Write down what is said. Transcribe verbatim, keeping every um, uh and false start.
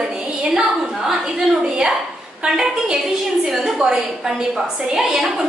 என்ன ஆகும்னா இதனுடைய கண்டக்டிங் எஃபிஷியன்சி வந்து குறையும் கண்டிப்பா, சரியா? ஏன்னா கொஞ்சம்.